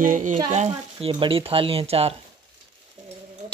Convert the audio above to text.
ये क्या है? ये बड़ी थाली है चार।